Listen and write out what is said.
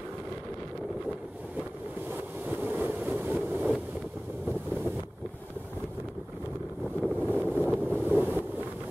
(no speech)